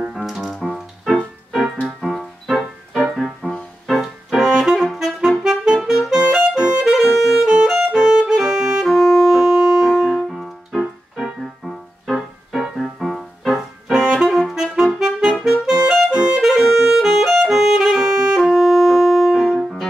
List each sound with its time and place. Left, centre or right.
0.3 s music: centre
3.4 s music: centre
3.8 s music: centre
4.4 s saxophone: centre
6.9 s music: centre
13.8 s saxophone: centre
14.2 s saxophone: centre
14.5 s music: centre